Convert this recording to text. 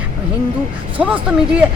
হিন্দু সমস্ত মিলিয়ে।